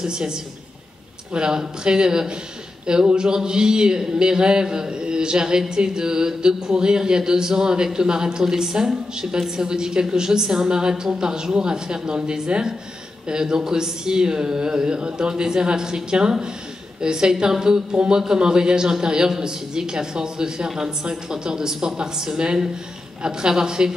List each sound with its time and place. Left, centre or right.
0.0 s a woman's voice: centre